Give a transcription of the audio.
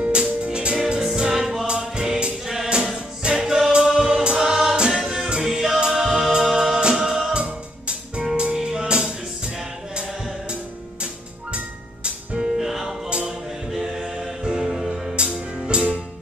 Hear the sidewalk angels echo hallelujah. We understand them now more than ever.